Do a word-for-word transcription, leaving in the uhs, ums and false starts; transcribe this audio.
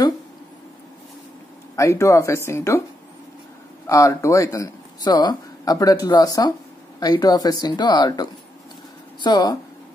I two of S into R two అవుతుంది. So అప్పుడు ఎట్లా రాస్తాం? I two of S into R two. So.